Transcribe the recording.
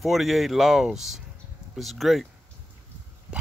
48 Laws. It's great.